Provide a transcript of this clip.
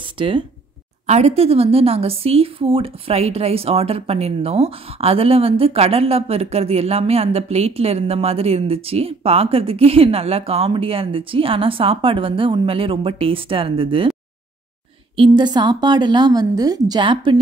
அடுத்தது வந்து நாங்கள் sea food fried rice order பண்ணியிருந்தோம். அதில் வந்து கடலில் இருக்கிறது எல்லாமே அந்த பிளேட்டில் இருந்த மாதிரி இருந்துச்சு. பார்க்குறதுக்கே நல்லா காமெடியாக இருந்துச்சு. ஆனால் சாப்பாடு வந்து உண்மையிலே ரொம்ப டேஸ்ட்டாக இருந்தது. இந்த சாப்பாடெல்லாம் வந்து ஜாப்பனீஸ்.